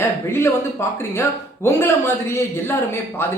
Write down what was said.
வெளியில வந்து பாக்குறீங்க, உங்களை மாதிரியே எல்லாருமே பாதி.